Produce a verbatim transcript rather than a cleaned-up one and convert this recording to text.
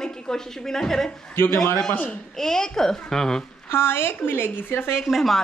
की कोशिश भी ना करें। क्योंकि हमारे पास एक, हाँ हाँ हाँ एक मिलेगी, सिर्फ एक मेहमान।